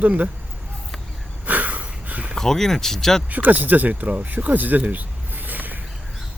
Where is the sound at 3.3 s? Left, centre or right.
Right.